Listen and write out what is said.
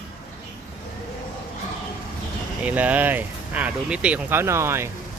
นี่เลยดูมิติของเขาหน่อย